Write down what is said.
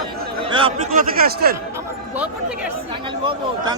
আপনি কোথা থেকে আসছেন? থেকে আসছি।